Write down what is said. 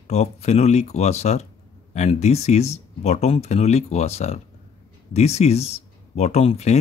Top phenolic washer and this is bottom phenolic washer. This is bottom flange.